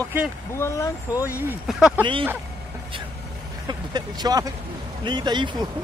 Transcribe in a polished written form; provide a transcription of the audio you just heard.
OK，不管啦，所以你穿你的衣服。